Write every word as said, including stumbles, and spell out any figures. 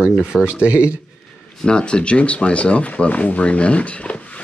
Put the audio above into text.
Bring the first aid. Not to jinx myself, but we'll bring that.